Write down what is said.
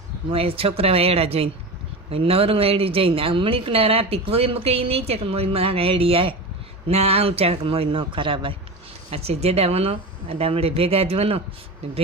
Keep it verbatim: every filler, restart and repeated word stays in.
મોય છોકરા અहिड़ा જોઈને નવરું અहिड़ी જોઈને હમણીક ના રાતી કોઈ મૂકે ઈ નહીં છે કે મોઈ માં અहिड़ी आहे ના આઉં ચાં કે મોઈ નો ખરાબ आहे. અસી જેॾा વञो अॾा मिड़े भेगा ज वञो।